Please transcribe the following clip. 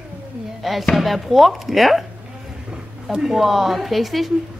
Ja. Altså, hvad jeg bruger? Ja. Jeg bruger PlayStation.